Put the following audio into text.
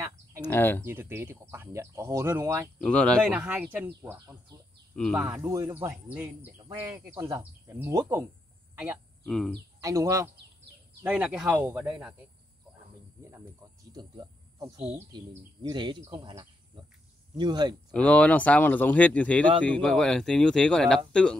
Anh nhìn thực tế thì có cảm nhận có hồn hơn đúng không anh? Đúng rồi đấy. Đây là hai cái chân của con phượng và đuôi nó vẩy lên để nó ve cái con rồng để múa cùng anh ạ. Anh đúng không? Đây là cái hầu và đây là cái gọi là mình nghĩa là mình có trí tưởng tượng phong phú thì mình như thế chứ không phải là nó như hình. Đúng rồi, làm sao mà nó giống hết như thế được thì gọi là như thế gọi là đắp tượng.